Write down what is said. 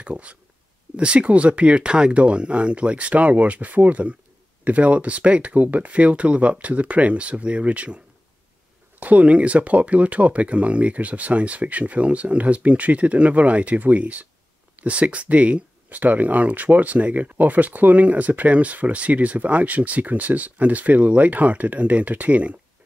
The sequels appear tagged on and, like Star Wars before them, develop the spectacle but fail to live up to the premise of the original. Cloning is a popular topic among makers of science fiction films and has been treated in a variety of ways. The Sixth Day, starring Arnold Schwarzenegger, offers cloning as a premise for a series of action sequences and is fairly light-hearted and entertaining.